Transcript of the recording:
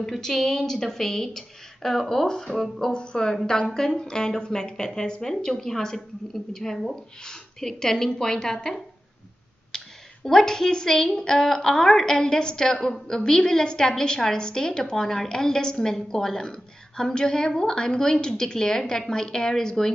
To change the fate of Duncan and of Macbeth as well, जो कि यहाँ से जो है वो फिर एक टर्निंग पॉइंट आता है। What he's saying, our eldest, we will establish our estate upon our eldest Malcolm. हम जो है वो, I'm going to declare that my heir is going